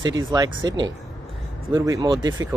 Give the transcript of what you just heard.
Cities like Sydney, it's a little bit more difficult.